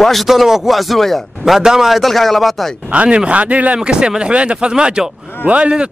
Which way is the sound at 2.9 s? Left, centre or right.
Right.